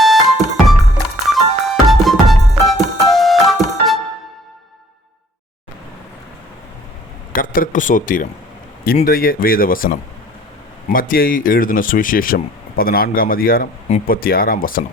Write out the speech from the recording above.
கர்த்தருக்கு சோத்திரம். இன்றைய வேத வசனம் மத்தேயு எழுதின சுவிசேஷம் 14ஆம் அதிகாரம் 36ஆம் வசனம்.